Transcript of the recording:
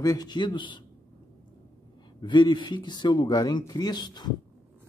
Convertidos, verifique seu lugar em Cristo.